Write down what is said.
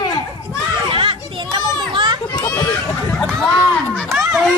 Diin ka mo duwa. 1, 2.